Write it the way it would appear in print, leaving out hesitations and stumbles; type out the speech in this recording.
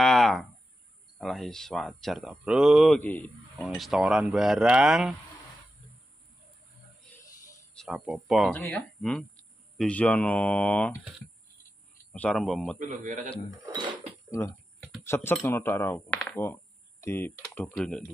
Alah, wis wajar ta, Bro, iki. Wong restoran barang. Ora apa-apa. Kenceng ya? Hmm? Iya no. Masa arep mbok mut. Kuwi lho, biar aja. Lho, set-set ngono tok ora apa. Kok di dobel nek.